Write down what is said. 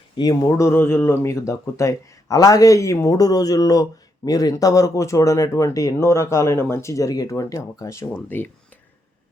ఈ 3 రోజుల్లో మీకు దక్కుతాయి. అలాగే ఈ 3 రోజుల్లో మీరు ఇంతవరకు చూడనటువంటి ఎన్నో రకాలైన మంచి జరిగేటువంటి అవకాశం ఉంది.